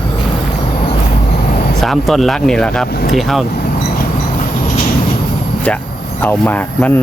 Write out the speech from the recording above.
สามต้นลักนี่แหละครับ ที่เฮา จะเอาหมากมัน